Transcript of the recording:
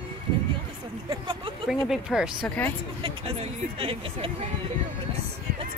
They're the oldest one there, probably. Bring a big purse, okay? That's what my cousin said. That's